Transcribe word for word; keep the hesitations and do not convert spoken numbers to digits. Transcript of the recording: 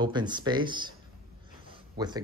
Open space with a